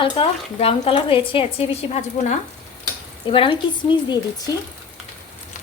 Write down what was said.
হালকা brown colour হয়েছে, এর চেয়ে বেশি ভাজবো না। এবার আমি কিশমিশ দিয়ে দিচ্ছি।